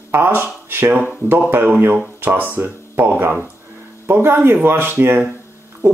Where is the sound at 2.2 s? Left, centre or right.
Right.